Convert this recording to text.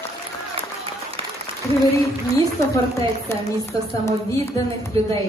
Кривий Ріг – місто фортеця, місто самовідданих людей.